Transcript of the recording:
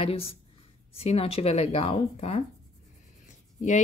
Se não tiver legal, tá? E aí,